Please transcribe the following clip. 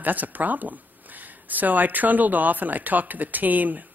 That's a problem. So I trundled off and I talked to the team.